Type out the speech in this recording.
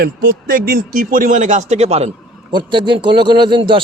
প্রত্যেক দিন কি পরিমাণে গাছ থেকে পারেন? প্রত্যেক দিন কোনো কোনো দিন 10।